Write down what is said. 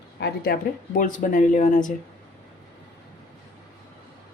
આ રીતે આપણે બોલ્સ બનાવી લેવાના છે.